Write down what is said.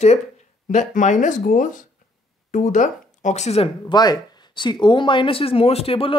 Step, the minus goes to the oxygen. Why? See, O minus is more stable.